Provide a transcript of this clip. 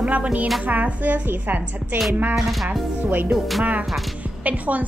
ำหรับวันนี้นะคะ เสื้อสีสันชัดเจนมากนะคะ สวยดุมากค่ะ เป็นโทน